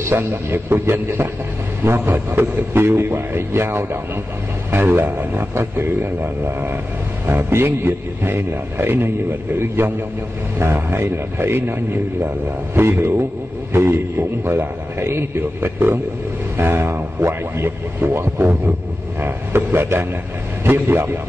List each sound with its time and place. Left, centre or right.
0.0 s a man's voice: right